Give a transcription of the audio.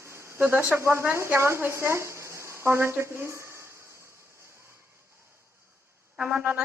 তো দর্শক বলবেন কেমন হয়েছে কমেন্টে প্লিজ। আমার ননা।